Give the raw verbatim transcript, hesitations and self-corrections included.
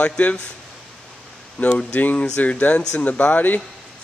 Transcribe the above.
Reflective. No dings or dents in the body.